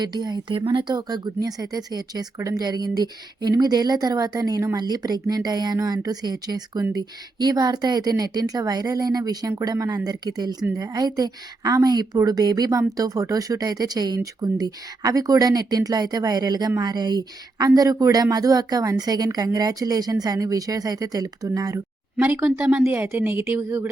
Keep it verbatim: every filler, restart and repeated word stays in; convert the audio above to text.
రెడ్డి అయితే మనతో ఒక గుడ్ న్యూస్ అయితే షేర్ చేసుకోవడం జరిగింది. ఎనిమిదేళ్ల తర్వాత నేను మళ్ళీ ప్రెగ్నెంట్ అయ్యాను అంటూ షేర్ చేసుకుంది. ఈ వార్త అయితే నెట్టింట్లో వైరల్ అయిన విషయం కూడా మన అందరికీ తెలిసిందే. అయితే ఆమె ఇప్పుడు బేబీ బంప్తో ఫోటోషూట్ అయితే చేయించుకుంది. అవి కూడా నెట్టింట్లో అయితే వైరల్గా మారాయి. అందరూ కూడా మధు అక్క once again congratulations అని విషెస్ అయితే తెలుపుతున్నారు. మరికొంతమంది అయితే నెగిటివ్గా కూడా.